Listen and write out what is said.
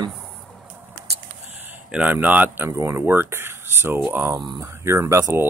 And I'm not. I'm going to work. So here in Bethel,